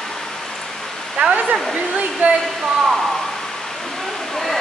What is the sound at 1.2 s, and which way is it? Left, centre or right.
Speech, right.